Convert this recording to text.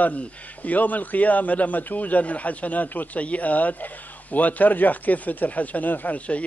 يوم القيامة لما توزن الحسنات والسيئات وترجح كفة الحسنات على السيئات.